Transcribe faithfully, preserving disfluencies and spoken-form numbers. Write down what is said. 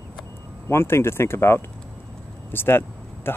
One thing to think about is that the